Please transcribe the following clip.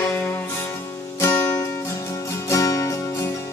(no speech)